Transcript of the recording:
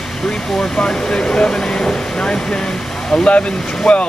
3, 4, 5, 6, 7, 8, 9, 10, 11, 12.